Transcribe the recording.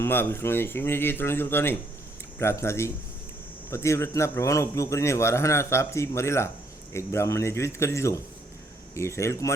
બ્રહ્મા, વિષ્ણુ અને શિવને જે ત્રણ દેવતાને પ્રાર્થનાથી પતિવ્રતના પ્રભાવનો ઉપયોગ કરીને વારાહના શાપથી મરેલા એક બ્રાહ્મણને જીવિત કરી દીધો. એ શૈલકુમાર.